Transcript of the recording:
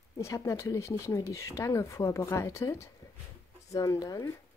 Ich habe natürlich nicht nur die Stange vorbereitet, sondern